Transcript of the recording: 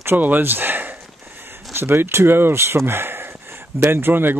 Trouble is, it's about 2 hours from Bendronig